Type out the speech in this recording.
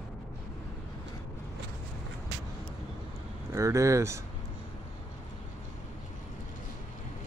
There it is.